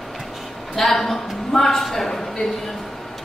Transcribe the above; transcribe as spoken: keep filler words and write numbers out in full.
That mu- much better, Vivian.